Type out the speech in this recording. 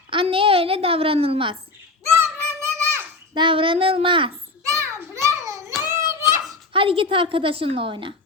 Anneye öyle davranılmaz. Davranılır. Davranılmaz. Davranılır. Hadi git arkadaşınla oyna.